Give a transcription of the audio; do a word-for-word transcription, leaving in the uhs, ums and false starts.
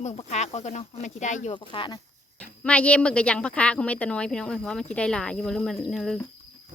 เบิ่งปลาคะก่อนก็เนาะว่ามันสิได้อยู่บ่ปลาคะนะ มาเยี่ยมเบิ่งกระยังปลาคะของแม่ตาน้อยพี่น้องเอ้ยว่ามันสิได้หลายอยู่บ่หรือมันแนวเลย